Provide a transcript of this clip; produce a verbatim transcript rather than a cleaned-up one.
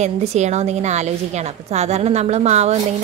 എന്ത് ചെയ്യണമെന്നിങ്ങനെ ആലോചിക്കുകയാണ്. അപ്പോൾ സാധാരണ നമ്മൾ മാവ് എന്തെങ്കിലും